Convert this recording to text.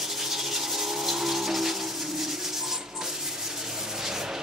(no speech)